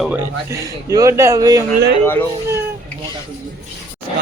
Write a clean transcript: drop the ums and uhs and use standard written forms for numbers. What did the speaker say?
જોડા ભાઈ એમ લઈ.